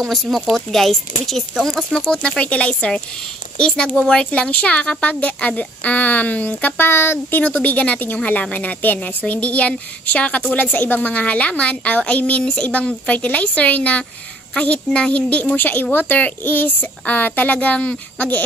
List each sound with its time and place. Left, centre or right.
0.1 s speech: centre
2.0 s speech: centre; by 6.9 s left
6.9 s speech: left
7.2 s speech: left
15.5 s speech: left